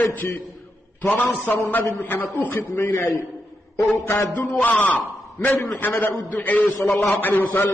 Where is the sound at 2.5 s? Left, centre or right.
Left.